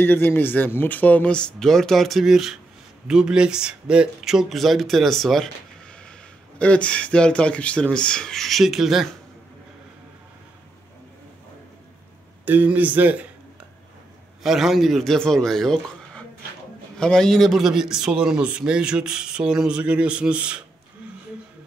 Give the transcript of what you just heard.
Girdiğimizde mutfağımız 4+1 dubleks ve çok güzel bir terası var. Evet değerli takipçilerimiz, şu şekilde evimizde herhangi bir deforme yok. Hemen yine burada bir salonumuz mevcut. Salonumuzu görüyorsunuz.